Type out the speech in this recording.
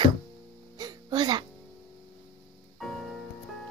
What was that?